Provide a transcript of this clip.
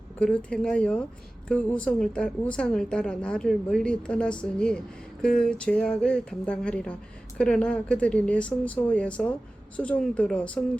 그릇 행하여 그 우상을 따라 나를 멀리 떠났으니 그 죄악을 담당하리라. 그러나 그들이 내 성소에서 수종들어.